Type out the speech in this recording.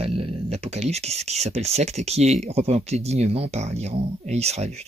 l'Apocalypse, qui s'appelle secte et qui est représentée dignement par l'Iran et Israël.